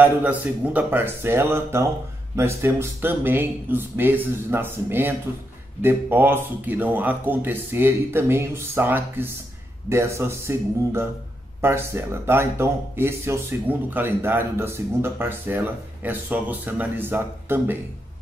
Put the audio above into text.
Da segunda parcela, então, nós temos também os meses de nascimento, depósito que irão acontecer e também os saques dessa segunda parcela, tá? Então, esse é o segundo calendário da segunda parcela, é só você analisar também.